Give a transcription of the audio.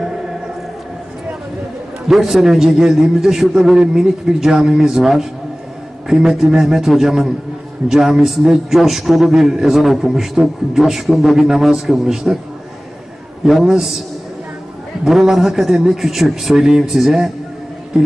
4 sene önce geldiğimizde şurada böyle minik bir camimiz var. Kıymetli Mehmet Hocam'ın camisinde coşkulu bir ezan okumuştuk. Coşkun da bir namaz kılmıştık. Yalnız buralar hakikaten ne küçük, söyleyeyim size.